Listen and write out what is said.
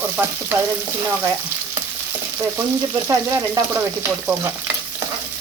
ஒரு 10-15 சின்ன வெங்காயம். இப்போ கொஞ்சம் பெருசாக இருந்துச்சுன்னா ரெண்டாக கூட வெட்டி போட்டுக்கோங்க.